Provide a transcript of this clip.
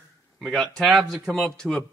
We got tabs that come up to a